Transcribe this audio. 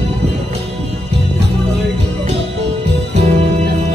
(no speech)